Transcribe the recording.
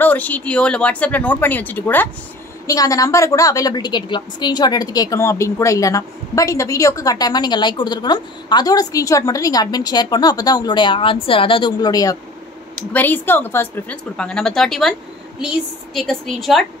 ஒரு ஷீட்லையோ இல்லை வாட்ஸ்அப்பில் நோட் பண்ணி வச்சுட்டு கூட நீங்கள் அந்த நம்பரை கூட அவைலபிலிட்டி கேட்டுக்கலாம். ஸ்க்ரீன்ஷாட் எடுத்து கேட்கணும் அப்படின்னு கூட இல்லைனா. பட் இந்த வீடியோக்கு கட்டாயமாக நீங்கள் லைக் கொடுத்துருக்கணும். அதோட ஸ்க்ரீன்ஷாட் மட்டும் நீங்கள் அட்மின் ஷேர் பண்ணணும். அப்போ தான் உங்களுடைய ஆன்சர், அதாவது உங்களுடைய குவரிஸ்க்கு அவங்க ஃபர்ஸ்ட் ப்ரிஃபரன்ஸ் கொடுப்பாங்க. Number 31, please take a screenshot.